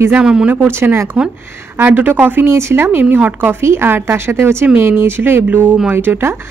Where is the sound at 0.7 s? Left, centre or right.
Right.